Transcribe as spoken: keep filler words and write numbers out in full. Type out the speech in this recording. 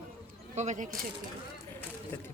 Baba, Kishore.